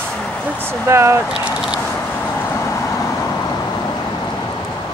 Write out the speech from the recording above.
It's about.